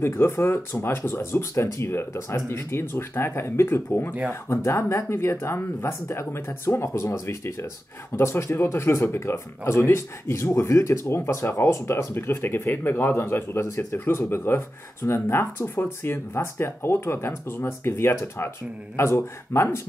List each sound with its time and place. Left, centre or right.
0.0 s speech: left